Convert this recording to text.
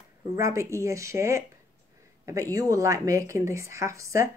Rabbit ear shape. I bet you will like making this Hafsa.